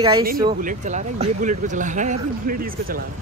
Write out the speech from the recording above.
Guys, so bullet चला रहा है, ये बुलेट को चला रहा है या फिर बुलेट इसको चला रहा है?